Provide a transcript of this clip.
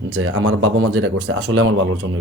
যে আমার বাবা মা যেটা করছে আসলে আমার ভালোর জন্য।